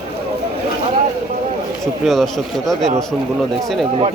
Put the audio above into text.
সুপ্রিয় দর্শক শ্রোতা, যে রসুনগুলো দেখছেন এগুলো।